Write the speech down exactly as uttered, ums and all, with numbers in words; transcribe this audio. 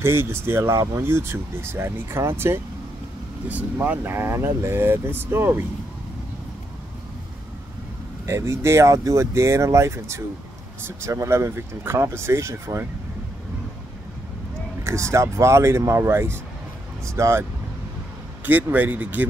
Page and stay alive on YouTube. They say I need content. This is my nine eleven story. Every day I'll do a day in the life into September eleventh Victim Compensation Fund. Because stop violating my rights. Start getting ready to give